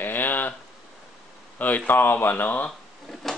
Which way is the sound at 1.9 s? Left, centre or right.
Left.